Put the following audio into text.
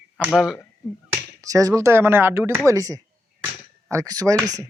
আমরা শেষ বলতে মানে আড্ডি উডি কুবাই লিছে, আর কিছু পাই লিছে।